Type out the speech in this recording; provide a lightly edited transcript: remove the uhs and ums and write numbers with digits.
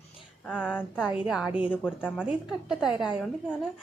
തൈര് ആഡ് ചെയ്ത് കൊടുത്താൽ മതി. ഇത് കട്ട തൈരായതുകൊണ്ട് ഞാൻ